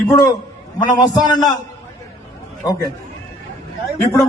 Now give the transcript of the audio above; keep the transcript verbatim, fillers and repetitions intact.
ఇప్పుడు మనం వస్తానన్నా ఓకే ఇప్పుడు.